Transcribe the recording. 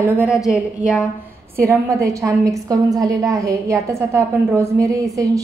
Aloe vera gel या सिरममध्ये छान mix करून झालेला आहे. यातच आता आपण रोजमेरी.